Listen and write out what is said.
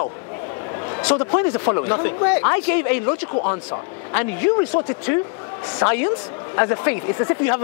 So the point is the following. Nothing. Correct. I gave a logical answer, and you resorted to science as a faith. It's as if you have